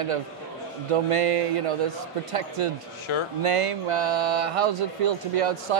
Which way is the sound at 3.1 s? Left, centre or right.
Left.